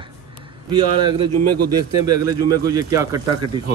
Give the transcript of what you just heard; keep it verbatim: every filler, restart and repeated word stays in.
भी आ रहा है अगले जुम्मे को, देखते हैं भी अगले जुम्मे को ये क्या कट्टा कट्टी।